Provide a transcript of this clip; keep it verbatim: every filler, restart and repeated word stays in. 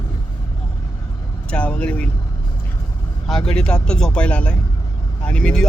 चहा वगैरे होईल. हा गडी तर आत्ता झोपायला आलाय आणि मी.